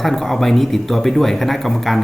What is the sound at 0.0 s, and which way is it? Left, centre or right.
Speech, centre.